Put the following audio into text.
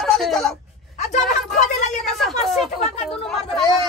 चलो। आ जब हम खोजे लगिए त सब सीट पर दुनू मर्द।